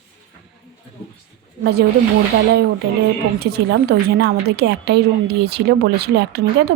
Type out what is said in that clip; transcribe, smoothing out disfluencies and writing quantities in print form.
আমরা যেহেতু ভোরবেলায় হোটেলে পৌঁছেছিলাম, তো ওই জন্য আমাদেরকে একটাই রুম দিয়েছিল, বলেছিল একটা নিতে। তো।